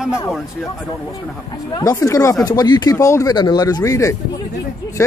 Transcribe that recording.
That warranty, I don't know what's going to happen to it. Nothing's going to happen to it. Well, you keep hold of it then and let us read it. See?